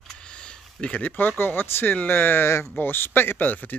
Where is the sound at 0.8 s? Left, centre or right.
Centre.